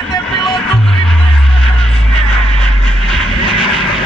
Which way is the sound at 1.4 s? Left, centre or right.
Centre.